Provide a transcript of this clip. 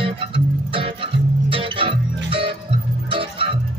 (no speech)